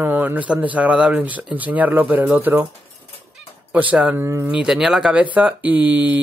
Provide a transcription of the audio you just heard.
No es tan desagradable enseñarlo, pero el otro, o sea, ni tenía la cabeza y